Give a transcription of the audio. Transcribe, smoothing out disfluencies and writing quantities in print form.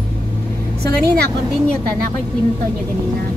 So ganina, continue ta na ako'y kwento niya ganina.